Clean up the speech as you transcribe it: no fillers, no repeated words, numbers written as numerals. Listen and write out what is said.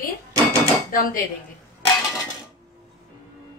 दम दे देंगे।